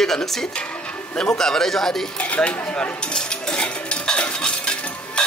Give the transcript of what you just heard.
Cả nước xít. Đây múc cả vào đây cho ai đi. Đây, vào đi.